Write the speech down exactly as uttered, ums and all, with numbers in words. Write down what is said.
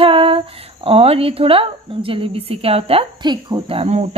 और ये थोड़ा जलेबी से क्या होता है, थिक होता है, मोटा।